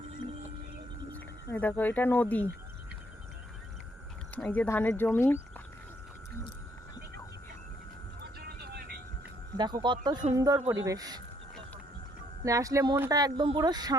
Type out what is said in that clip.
এই দেখো এটা নদী, এই যে ধানের জমি, দেখো কত সুন্দর পরিবেশ, আসলে মনটা একদম পুরো।